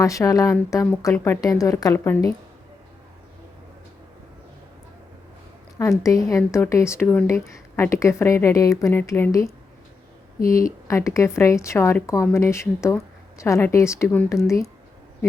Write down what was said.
మసాలా అంతా ముక్కలు పట్టేంత వరకు కలపండి. అంతే, ఎంతో టేస్ట్గా ఉండే అరటికాయ ఫ్రై రెడీ అయిపోయినట్లండి. ఈ అరటికాయ ఫ్రై చారు కాంబినేషన్తో చాలా టేస్టీగా ఉంటుంది.